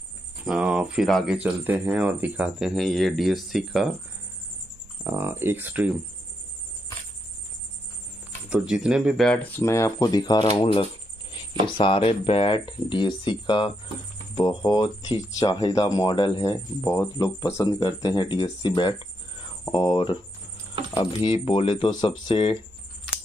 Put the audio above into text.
फिर आगे चलते हैं और दिखाते हैं ये डीएससी का एक्सट्रीम। तो जितने भी बैट्स मैं आपको दिखा रहा हूँ, ये सारे बैट डीएससी का बहुत ही चाहिदा मॉडल है, बहुत लोग पसंद करते हैं डीएससी बैट। और अभी बोले तो सबसे।